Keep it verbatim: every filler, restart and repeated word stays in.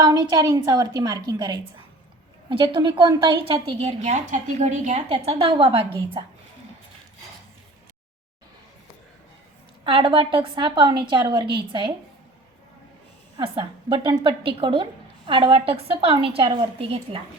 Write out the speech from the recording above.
पावणे चार इंचावरती मार्किंग करायचं. म्हणजे तुम्ही कोणताही छाती घेर घ्या, छाती घडी घ्या, त्याचा दहावा भाग घ्यायचा. आडवा टक्स हा पावणे चारवर घ्यायचा आहे. असा बटनपट्टीकडून आडवा टक्स पावणे चारवरती घेतला.